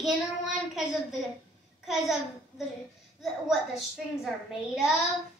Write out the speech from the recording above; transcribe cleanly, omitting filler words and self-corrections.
Beginner one because of what the strings are made of.